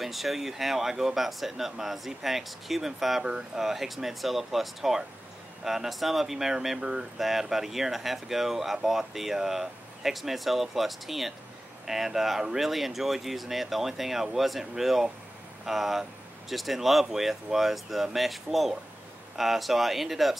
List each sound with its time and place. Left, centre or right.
0.0 s speech: centre
3.3 s speech: centre
3.6 s speech: centre
6.8 s speech: centre
7.2 s speech: centre